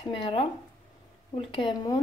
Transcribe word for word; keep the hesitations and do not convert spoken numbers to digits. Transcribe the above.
حميره والكمون.